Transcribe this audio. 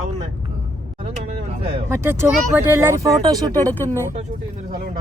മറ്റേ ചുമപ്പ്, മറ്റേ എല്ലാരും ഫോട്ടോഷൂട്ട് എടുക്കുന്നു.